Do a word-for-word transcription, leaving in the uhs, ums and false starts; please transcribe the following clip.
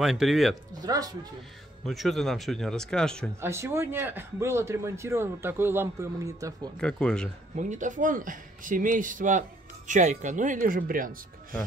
Вань, привет. Здравствуйте. Ну что ты нам сегодня расскажешь что-нибудь? А сегодня был отремонтирован вот такой ламповый магнитофон. Какой же? Магнитофон семейства Чайка, ну или же Брянск.